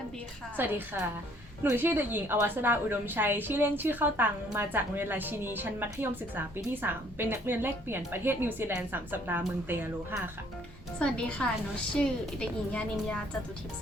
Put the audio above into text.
สวัสดีค่ะ สวัสดีค่ะ หนูชื่อเด็กหญิงอวัสดาอุดมชัย ชื่อเล่นชื่อข้าวตัง มาจากโรงเรียนราชินีชั้นมัธยมศึกษาปีที่ 3 เป็นนักเรียนแลกเปลี่ยนประเทศนิวซีแลนด์ 3 สัปดาห์เมืองเตอาโลฮาค่ะ สวัสดีค่ะ หนูชื่อเด็กหญิงยานินยาจตุทิพย์